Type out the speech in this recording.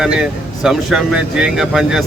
కానీ సంక్షేమమే ధ్యేయంగా పనిచేస్తారు.